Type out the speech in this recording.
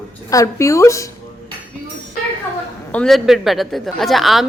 আর Piyush omelette bread batter, তাই তো? আচ্ছা। আমি।